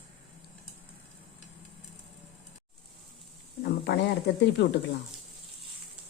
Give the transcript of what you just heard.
நம்ம பணியாரத்தை திருப்பி விட்டுக்கலாம்.